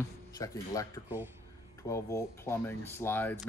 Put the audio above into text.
Checking electrical, 12-volt plumbing, slides.